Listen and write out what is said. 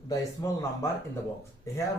The small number in the box. Here.